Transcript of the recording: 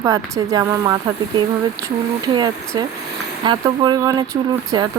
পাচ্ছে যে আমার মাথা থেকে এইভাবে চুল উঠে যাচ্ছে, এত পরিমাণে চুল উঠছে, এত।